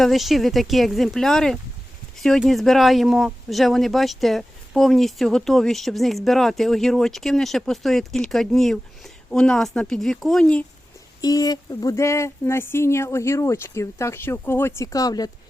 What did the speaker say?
Залишили такі екземпляри. Сьогодні збираємо, вже вони, бачите, повністю готові, щоб з них збирати огірочки. Вони ще постоять кілька днів у нас на підвіконні. І буде насіння огірочків. Так що, кого цікавлять.